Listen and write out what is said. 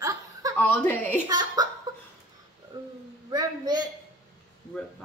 All day. Rivet.